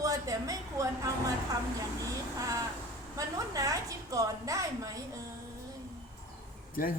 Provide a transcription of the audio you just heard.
แต่ไม่ควรเอามาทำอย่างนี้ค่ะ มนุษย์นะคิดก่อนได้ไหมเอ่ย เจ๊